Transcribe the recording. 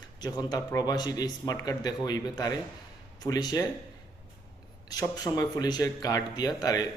যখন তার প্রবাসীর এই স্মার্ট কার্ড দেখা হইবে, তারে পুলিশে সবসময় পুলিশের গার্ড দিয়া তারে।